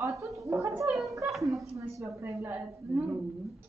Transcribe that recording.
А тут, ну, хотя он красным активно себя проявляет. Ну,